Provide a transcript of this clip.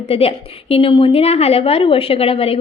ಇನ್ನು ಮುಂದಿನ ಹಲವಾರು ವರ್ಷಗಳವರೆಗೂ.